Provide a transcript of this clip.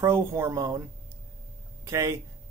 Prohormone, okay?